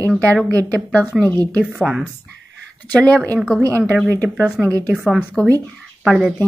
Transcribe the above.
Interrogative plus negative forms. तो चलिए अब इनको भी interrogative plus negative forms को भी पढ़ लेते हैं।